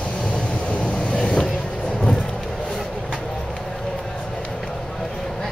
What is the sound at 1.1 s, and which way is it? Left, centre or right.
Vehicle, centre.